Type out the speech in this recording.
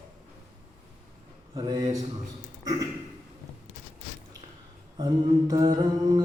རེ་སོང་། अंतरंग।